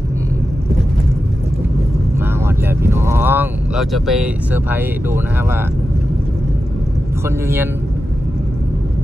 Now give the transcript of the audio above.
มาฮอดแล้วพี่น้อง เราจะไปเซอร์ไพรส์ดูนะฮะว่า คนอยู่เฮียน